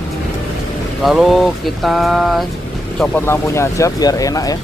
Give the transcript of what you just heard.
Lalu kita copot lampunya aja biar enak ya.